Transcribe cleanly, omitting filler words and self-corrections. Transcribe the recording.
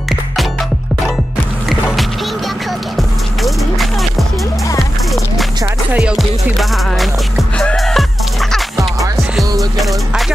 Try to tell your goofy behind. Our school look at us. I